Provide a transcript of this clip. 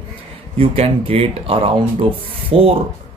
You can get around 4.